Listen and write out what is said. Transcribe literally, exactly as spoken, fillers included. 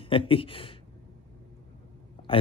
I